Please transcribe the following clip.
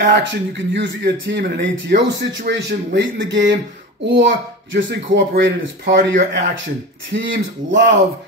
Action you can use with your team in an ATO situation late in the game, or just incorporate it as part of your action. Teams love